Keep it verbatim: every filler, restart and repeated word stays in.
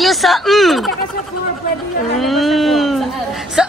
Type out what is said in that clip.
Sa mm. Mm. Sa